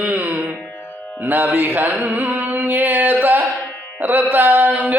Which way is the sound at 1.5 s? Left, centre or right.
Right.